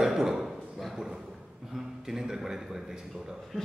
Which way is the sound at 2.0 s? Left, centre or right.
Centre.